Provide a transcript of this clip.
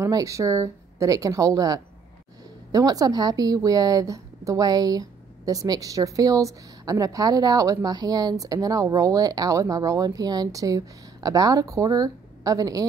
Want to make sure that it can hold up. Then once I'm happy with the way this mixture feels, I'm going to pat it out with my hands, and then I'll roll it out with my rolling pin to about 1/4 of an inch.